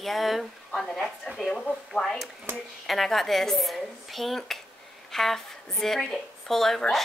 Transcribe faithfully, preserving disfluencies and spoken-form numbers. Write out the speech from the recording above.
On the next available flight, which And I got this pink half zip pullover.